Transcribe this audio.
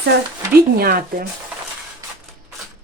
Відняти.